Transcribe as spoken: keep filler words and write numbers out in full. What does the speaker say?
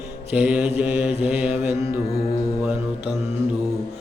ಜಯ ಜಯ ಜಯವೆಂದು ಹೂವನು ತಂದು.